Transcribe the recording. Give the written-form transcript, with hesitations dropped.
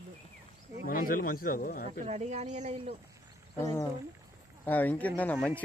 మనం సెల్ మంచిది అది. రెడీ కానీ ఇల్లు. ఇంకేందన్నా మంచి.